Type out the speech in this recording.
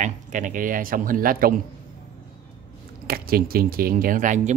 Cây này cây song hình lá trung, cắt chèn chèn chèn vậy nó ra giống.